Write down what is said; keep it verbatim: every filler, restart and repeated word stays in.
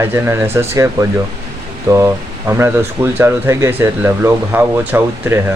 ચેનલને સબસ્ક્રાઈબ કરજો. તો હમણાં તો સ્કૂલ ચાલુ થઈ ગઈ છે એટલે વ્લોગ હાવ ઓછા ઉતરે છે.